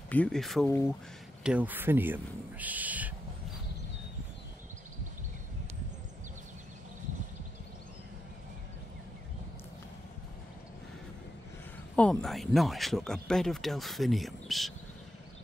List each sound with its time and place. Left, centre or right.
0.1 s speech: centre
11.9 s speech: centre